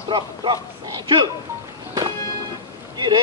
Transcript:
Tropa, tropa, sete. Direita.